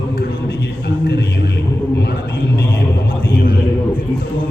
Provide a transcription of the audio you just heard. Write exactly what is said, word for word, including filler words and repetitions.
ಮಕ್ಕಳೊಂದಿಗೆ ಅಕ್ಕರೆ ಇರಲಿ, ಮಡದಿಯೊಂದಿಗೆ ಮಮತೆ ಇರಲಿ.